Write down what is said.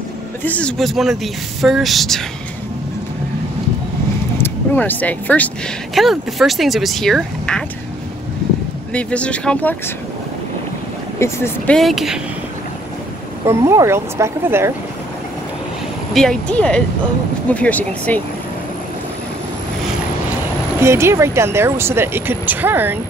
But this was one of the first, what do I want to say? First, kind of the first things that was here at the visitors complex. It's this big memorial that's back over there. The idea, move here so you can see. The idea right down there was so that it could turn.